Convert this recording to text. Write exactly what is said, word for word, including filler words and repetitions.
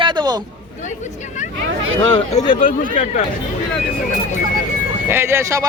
দেবো। হ্যাঁ, এই যে দই ফুচকা একটা। এই যে সবাই।